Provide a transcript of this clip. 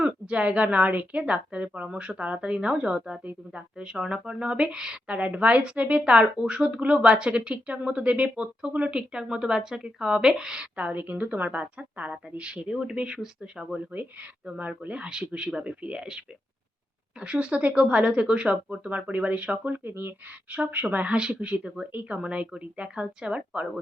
জায়গা না রেখে ডাক্তারের পরামর্শ তাড়াতাড়ি নাও। যত তাড়াতাড়ি তুমি ডাক্তারের শরণাপন্ন হবে, তার অ্যাডভাইস নেবে, তার ওষুধগুলো বাচ্চাকে ঠিকঠাক মতো দেবে, পথ্যগুলো ঠিকঠাক মতো বাচ্চাকে খাওয়াবে, তাহলে কিন্তু তোমার বাচ্চা তাড়াতাড়ি সেরে উঠবে, সুস্থ সবল হয়ে তোমার কোলে হাসি খুশিভাবে ফিরে আসবে। সুস্থ থেকো, ভালো থেকো, সব তোমার পরিবারের সকলকে নিয়ে সব সময় হাসি খুশি থেকো, এই কামনাই করি। দেখা হচ্ছে আবার পরবর্তী।